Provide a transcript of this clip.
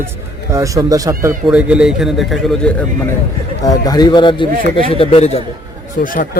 সন্ধ্যা 7টার পরে গেলে এখানে দেখা গেল যে মানে গাড়ি ভাড়ার যে বিষয়টা সেটা বেড়ে যাবে। সো 7টা।